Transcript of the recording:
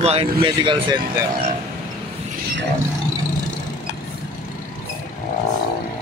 And Medical Center.